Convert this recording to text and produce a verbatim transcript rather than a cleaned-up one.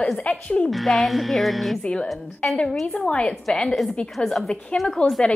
Is actually banned here in New Zealand. And the reason why it's banned is because of the chemicals that are